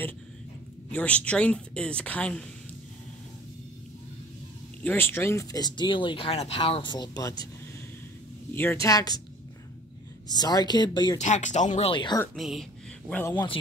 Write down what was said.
Your strength is really kind of powerful, but your attacks... Sorry, kid, but your attacks don't really hurt me. Really, once you.